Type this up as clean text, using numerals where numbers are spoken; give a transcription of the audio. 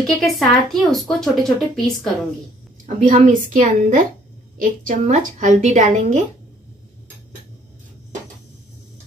छिलके के साथ ही उसको छोटे छोटे पीस करूंगी। अभी हम इसके अंदर 1 चम्मच हल्दी डालेंगे।